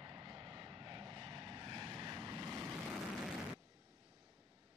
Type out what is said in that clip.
(no speech)